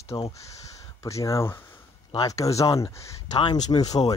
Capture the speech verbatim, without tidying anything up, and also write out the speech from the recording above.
But you know, life goes on, times move forward.